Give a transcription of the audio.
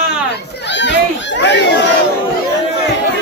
9, 8.